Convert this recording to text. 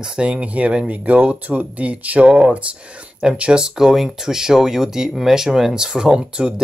Thing here, when we go to the charts, I'm just going to show you the measurements from today.